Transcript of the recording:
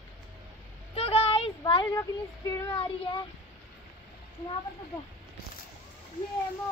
तो गाइस बारिश कितनी स्पीड में आ रही है यहाँ पर। तो ये।